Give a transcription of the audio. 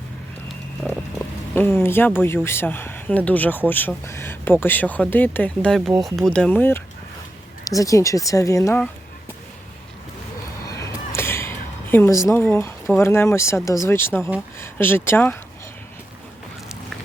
Я боюся, не дуже хочу поки що ходити. Дай Бог, буде мир, закінчиться війна. І ми знову повернемося до звичного життя.